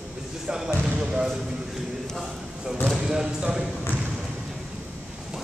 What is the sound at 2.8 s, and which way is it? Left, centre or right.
Basketball bounce, centre.